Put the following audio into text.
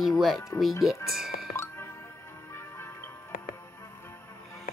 What we get.